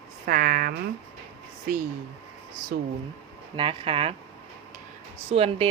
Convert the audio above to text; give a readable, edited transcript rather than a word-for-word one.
3 4 0 นะคะ ส่วนเด่น